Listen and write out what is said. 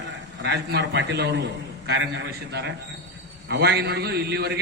ರಾಜ್ಕುಮಾರ್ ಪಾಟೀಲ್ ಅವರು ಕಾರ್ಯನಿರ್ವಹಿಸಿದ್ದಾರೆ. ಅವಾಗಿನ ಹಿಡಿದು ಇಲ್ಲಿವರೆಗೆ.